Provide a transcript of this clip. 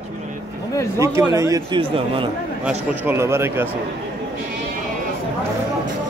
2 million 700 dan mana. Mana shu qo'chqorlar barakasi.